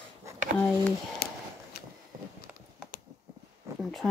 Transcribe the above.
I'm trying.